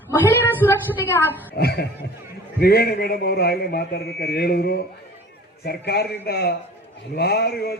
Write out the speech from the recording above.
ಮಹಿಳೆಯರ ಸುರಕ್ಷತೆಗೆ ತ್ರಿವೇಣಿ ಮೇಡಮ್ ಅವರು ಆಗಲೇ ಮಾತಾಡ್ಬೇಕಾದ್ರೆ ಹೇಳಿದ್ರು, ಸರ್ಕಾರದಿಂದ ಹಲವಾರು.